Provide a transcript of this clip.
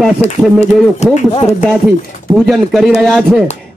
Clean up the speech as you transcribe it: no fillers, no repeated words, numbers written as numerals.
ઉપાસક છે, મેં જોયું ખૂબ શ્રદ્ધાથી પૂજન કરી રહ્યા છે.